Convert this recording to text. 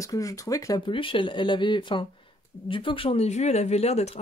Parce que je trouvais que la peluche, elle avait... Enfin, du peu que j'en ai vu, elle avait l'air d'être